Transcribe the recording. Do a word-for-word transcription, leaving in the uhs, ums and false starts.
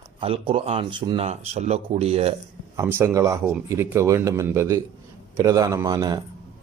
அல் குர்ஆன் சுன்னா சொல்லக்கூடிய அம்சங்களாகவும் இருக்க வேண்டும் என்பது பிரதானமான.